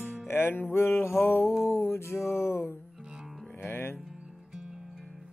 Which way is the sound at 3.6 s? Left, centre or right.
Left.